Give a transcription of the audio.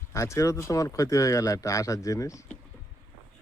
আজকেরও তো তোমার ক্ষতি হয়ে গেল একটা আসার জিনিস।